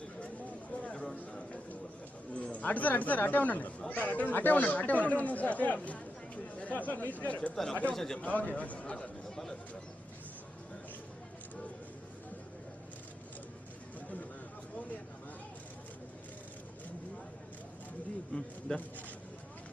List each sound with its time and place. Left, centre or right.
0.2 s a sound: left
2.3 s speech: left
7.5 s speech: centre
8.2 s speech: left
9.3 s bird: centre